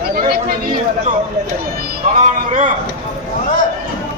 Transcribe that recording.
काला।